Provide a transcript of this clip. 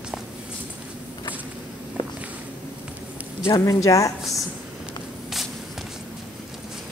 Jumping jacks.